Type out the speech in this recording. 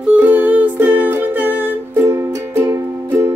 Blues now and then.